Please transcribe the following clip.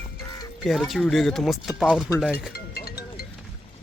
प्याराची video घेतो मस्त powerful direct.